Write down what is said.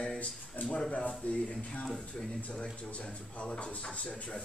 And what about the encounter between intellectuals, anthropologists, etc.?